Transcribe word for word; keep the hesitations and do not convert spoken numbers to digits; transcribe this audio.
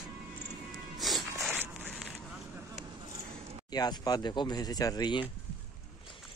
ये आसपास देखो भैंसें चल रही हैं।